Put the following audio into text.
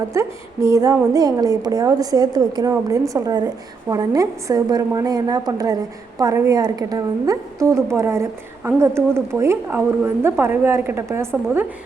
பார்த்து நீ தான் வந்து எங்களை எப்படியாவது சேர்த்து வைக்கணும் அப்படின்னு சொல்கிறாரு. உடனே சிவபெருமானே என்ன பண்ணுறாரு, பறவையார்கிட்ட வந்து தூது போகிறாரு. அங்கே தூது போய் அவர் வந்து பறவையார்கிட்ட பேசும்போது.